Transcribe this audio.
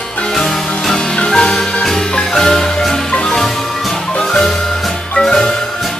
(no speech)